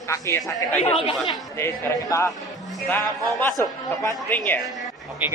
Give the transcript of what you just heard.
Kaki sakit aja cuma. Jadi sekarang kita mau masuk tempat ringnya. Oke.